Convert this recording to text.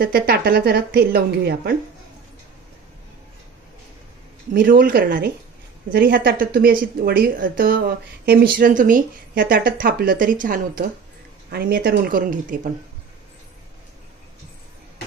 तर त्या ताटाला जरा तेल लावून घेऊया आपण. मी रोल करणार आहे. जरी ह्या ताटात तुम्ही अशी वडी तर हे मिश्रण तुम्ही ह्या ताटात थापलं तरी छान होतं. आणि मी आता रोल करून घेते पण.